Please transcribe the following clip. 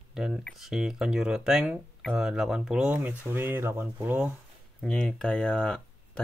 Dan si Kanjuro Tank 80, Mitsuri 80. Ini kayak